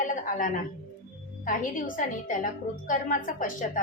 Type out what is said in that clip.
आला नाही. काही दिवसांनी त्याला कृतकर्माचा पश्चाताप.